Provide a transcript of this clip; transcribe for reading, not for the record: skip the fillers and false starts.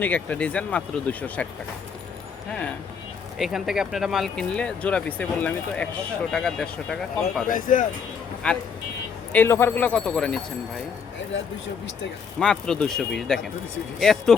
একটা ডিজাইন, মাত্র 260 টাকা। হ্যাঁ, এখান থেকে আপনারা মাল কিনলে জোড়া পিসে বললামই তো 100 টাকা 150 টাকা কম পাবেন। আর এই লোফারগুলো কত করে নিচ্ছেন ভাই? এটা 220 টাকা। মাত্র 220। দেখেন এত।